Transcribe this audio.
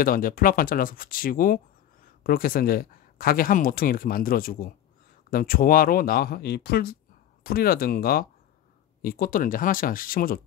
에다가 이제 플라판 잘라서 붙이고 그렇게 해서 이제 가게 한 모퉁이 이렇게 만들어주고, 그다음 조화로 이 풀이라든가 이 꽃들을 이제 하나씩 하나씩 심어줬.